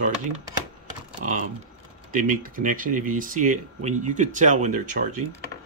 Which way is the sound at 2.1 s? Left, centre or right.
Right.